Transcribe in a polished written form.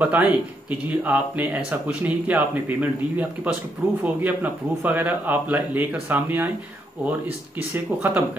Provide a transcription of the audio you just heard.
बताएं कि जी आपने ऐसा कुछ नहीं किया, आपने पेमेंट दी हुई, आपके पास कोई प्रूफ होगी, अपना प्रूफ वगैरह आप लेकर सामने आएँ और इस किस्से को ख़त्म करें।